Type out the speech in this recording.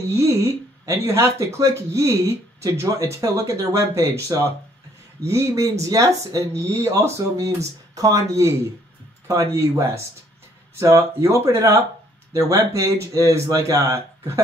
Ye, and you have to click Ye to join, to look at their webpage. So Ye means yes, and Ye also means Kanye West. So you open it up. Their webpage is like a